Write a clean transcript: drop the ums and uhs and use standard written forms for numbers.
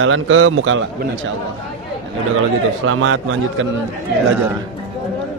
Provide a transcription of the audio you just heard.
Jalan ke Mukalla, benar? Insya Allah. Udah kalau gitu, selamat melanjutkan belajar.